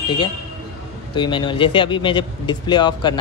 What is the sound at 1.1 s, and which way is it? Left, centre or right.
Speech, centre.